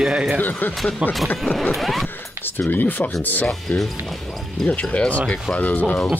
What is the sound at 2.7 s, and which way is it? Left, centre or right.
Speech, left.